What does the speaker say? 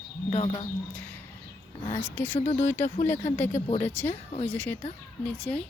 ডগা। আজকে শুধু দুইটা ফুল এখান থেকে পড়েছে, ওই যে সেটা নিচেই।